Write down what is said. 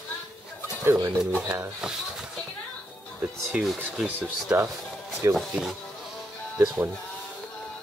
Oh, and then we have the two exclusive stuff. Let's go with this one.